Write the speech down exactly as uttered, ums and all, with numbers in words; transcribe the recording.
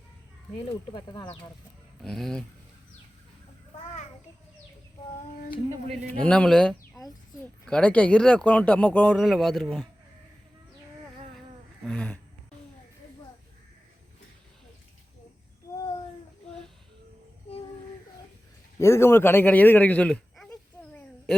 மேலே விட்டு பார்த்தா தான் அழகா இருக்கும். ம். சின்ன பிள்ளைல. என்ன மலு கடைக்கா இருற குளம் விட்டு அம்மா குளம் விட்டுல பார்த்துட்டு போவோம். ம். எதுக்கு உங்களுக்கு கடை கடை எது கிடைக்கும் சொல்லு.